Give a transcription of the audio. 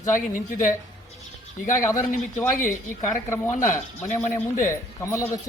ಆಗಿ ನಿಂತಿದೆ. ಹೀಗಾಗಿ ಅದರ ನಿಮಿತ್ತವಾಗಿ ಈ ಕಾರ್ಯಕ್ರಮವನ್ನು ಮನೆ ಮನೆ ಮುಂದೆ ಕಮಲದ.